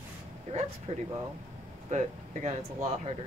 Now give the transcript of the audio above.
It wraps pretty well, but again, it's a lot harder.